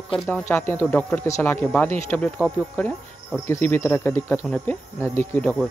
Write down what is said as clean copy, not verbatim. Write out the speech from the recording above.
करना चाहते हैं तो डॉक्टर के सलाह के बाद ही इस टैबलेट का उपयोग करें और किसी भी तरह का दिक्कत होने पर नज़दीकी डॉक्टर।